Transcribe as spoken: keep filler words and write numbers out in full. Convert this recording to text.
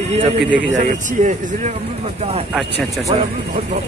जबकि देखी जाएगी। अच्छी है, इसलिए अमरूद बनता है। अच्छा अच्छा अच्छा। बहुत।